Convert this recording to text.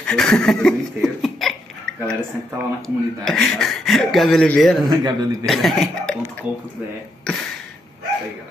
Do Brasil inteiro. A galera sempre tá lá na comunidade, tá? Gabi Oliveira, né? gabioliveira.com.br. Isso aí, galera.